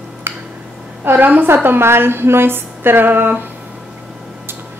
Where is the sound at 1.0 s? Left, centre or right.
Right.